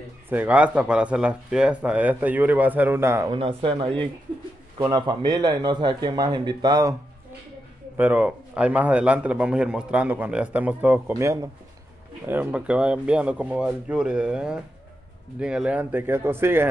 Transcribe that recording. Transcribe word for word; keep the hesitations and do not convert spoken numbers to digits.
Se gasta para hacer las fiestas. Este Yuri va a hacer una, una cena allí con la familia y no sé a quién más invitado. Pero ahí más adelante les vamos a ir mostrando cuando ya estemos todos comiendo. Para que vayan viendo cómo va el Yuri, ¿eh? Bien elegante, que esto sigue.